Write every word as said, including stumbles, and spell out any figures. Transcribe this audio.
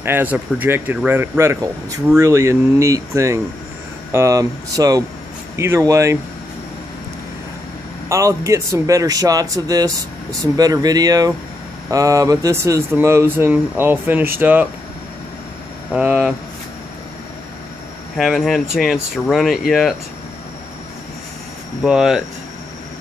As a projected reticle. It's really a neat thing. Um, so either way, I'll get some better shots of this, some better video. Uh, but this is the Mosin all finished up. Uh, haven't had a chance to run it yet, but